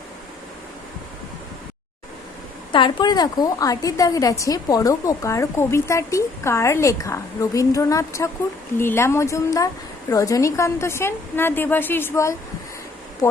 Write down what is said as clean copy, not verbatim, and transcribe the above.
তারপরে দেখো আটের দাগের আছে পরোপকার কবিতাটি কার লেখা? রবীন্দ্রনাথ ঠাকুর, লীলা মজুমদার, রজনীকান্ত সেন না দেবাশিস বল?